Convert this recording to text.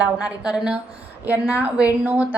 लावणार आहे, कारण यांना वेळ न होता.